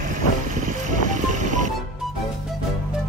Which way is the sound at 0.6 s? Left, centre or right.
Right.